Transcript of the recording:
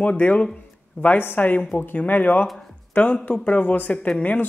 Modelo vai sair um pouquinho melhor, tanto para você ter menos